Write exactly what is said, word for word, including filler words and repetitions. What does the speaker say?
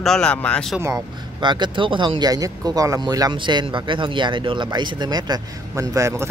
Đó là mã số một. Và kích thước của thân dài nhất của con là mười lăm xăng ti mét và cái thân dài này được là bảy xăng ti mét rồi. Mình về mà có thể.